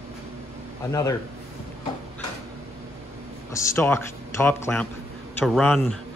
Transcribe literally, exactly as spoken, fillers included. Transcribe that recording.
Another a stock top clamp to run.